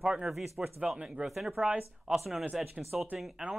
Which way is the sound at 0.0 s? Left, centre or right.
Right.